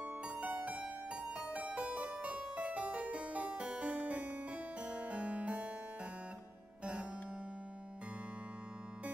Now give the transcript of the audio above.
(no speech)